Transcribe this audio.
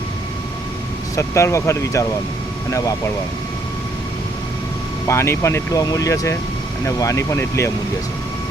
17 વખત વિચારવાનું અને વાપરવાનું. પાણી પણ એટલું અમૂલ્ય છે અને વાણી પણ એટલી અમૂલ્ય છે.